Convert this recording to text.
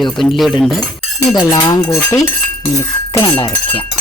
വേപ്പിന്റെ ഇടുന്നുണ്ട്. ഇതെല്ലാം കൂട്ടി മിനുക്കനുണ്ട് അരയ്ക്കുക.